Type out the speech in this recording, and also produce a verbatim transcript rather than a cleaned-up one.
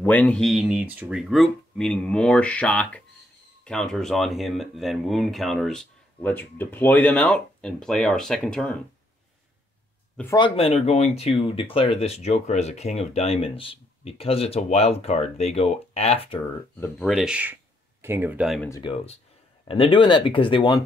When he needs to regroup, meaning more shock counters on him than wound counters. Let's deploy them out and play our second turn. The Frogmen are going to declare this Joker as a King of Diamonds. Because it's a wild card, they go after the British King of Diamonds goes. And they're doing that because they want